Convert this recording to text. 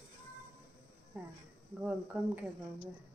हाँ, घोल कम के बहू।